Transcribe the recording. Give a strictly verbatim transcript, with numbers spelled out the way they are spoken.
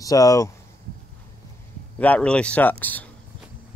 So that really sucks.